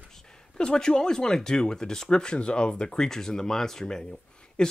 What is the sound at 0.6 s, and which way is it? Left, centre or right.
Speech, centre.